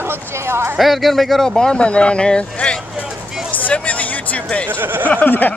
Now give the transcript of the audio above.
Hey, it's gonna be good old barn burner down here. Hey, send me the YouTube page. Yeah.